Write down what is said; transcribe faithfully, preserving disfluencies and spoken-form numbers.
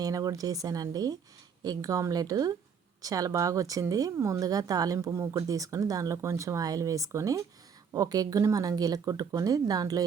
నేను కూడా చేశానండి ఎగ్ ఆమ్లెట్, చాలా బాగా వచ్చింది. ముందుగా తాలింపు మూకుడు తీసుకొని దానిలో కొంచెం ఆయిల్ వేసుకొని ఒక ఎగ్గుని మనం గిలకొట్టుకొని దాంట్లో.